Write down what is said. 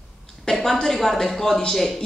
Per quanto riguarda il codice